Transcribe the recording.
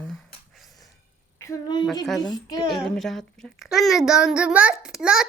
Turuncu Bakalım. düştü. Bir elimi rahat bırak. Anne dondurma.